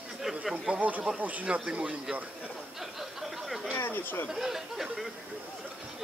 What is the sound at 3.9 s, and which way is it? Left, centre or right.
Speech, left.